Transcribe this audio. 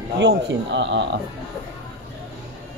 用品啊啊啊。